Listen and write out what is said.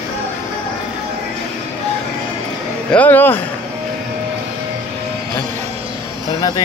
Yun, oh. Tara natin.